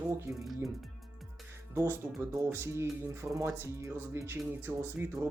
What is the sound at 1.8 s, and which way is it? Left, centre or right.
Speech, right.